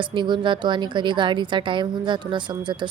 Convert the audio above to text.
निघून जातो आणि कधी गाडीचा टाईम होऊन जातो ना समजतच.